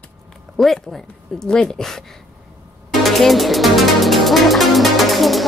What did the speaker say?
Litten. Sandshrew. What? I can't talk.